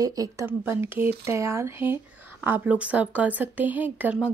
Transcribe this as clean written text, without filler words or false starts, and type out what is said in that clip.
एकदम बनके तैयार हैं। आप लोग सर्व कर सकते हैं। गर्मा।